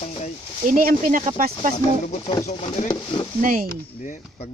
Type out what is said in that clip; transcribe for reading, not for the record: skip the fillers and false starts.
Ini ang pinakapaspas mo. Lubot soso man dire. Nay. Di pag.